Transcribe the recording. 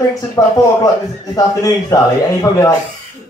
Drink since about 4 o'clock this afternoon, Sally, and you're probably like,